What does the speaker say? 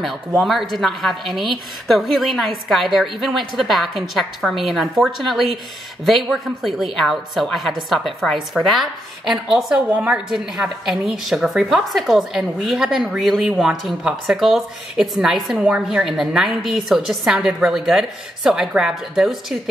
Milk. Walmart did not have any. The really nice guy there even went to the back and checked for me, and unfortunately they were completely out, so I had to stop at Fry's for that. And also Walmart didn't have any sugar-free popsicles, and we have been really wanting popsicles. It's nice and warm here in the 90s, so it just sounded really good. So I grabbed those two things.